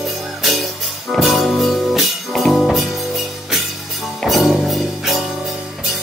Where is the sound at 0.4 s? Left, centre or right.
Centre.